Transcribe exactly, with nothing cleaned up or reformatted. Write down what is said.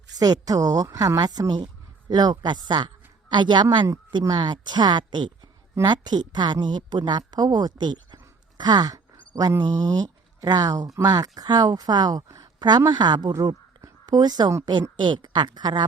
เศรษโถหมัสมิ โลกัสสะอายมันติมาชาติ นัตถิธานิปุนัพพโวติ ค่ะ วันนี้เรามาเข้าเฝ้าพระมหาบุรุษ ผู้ทรงเป็นเอกอัคร